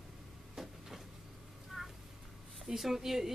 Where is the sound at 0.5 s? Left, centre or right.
Centre.